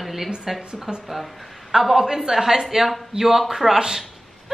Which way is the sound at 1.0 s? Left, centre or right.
Centre.